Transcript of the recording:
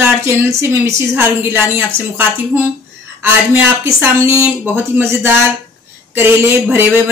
Channel से मैं Mrs हारून गिलानी आपसे मुखातिब हूँ। आज मैं आपके सामने बहुत ही मज़ेदार करेले भरे हुए।